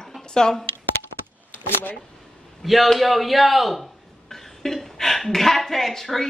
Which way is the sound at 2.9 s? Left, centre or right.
Centre.